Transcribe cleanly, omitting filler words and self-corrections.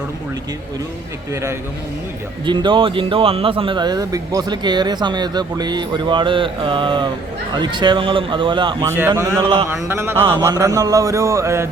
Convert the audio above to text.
പുള്ളിക്ക് ഒരു വ്യക്തിവൈരാഗ്യമൊന്നുമില്ല. ജിന്റോ വന്ന സമയത്ത്, അതായത് ബിഗ് ബോസിൽ കയറിയ സമയത്ത് പുള്ളി ഒരുപാട് അധിക്ഷേപങ്ങളും അതുപോലെ മണ്ടൻ എന്നുള്ള മണ്ടൻ എന്നുള്ള ഒരു.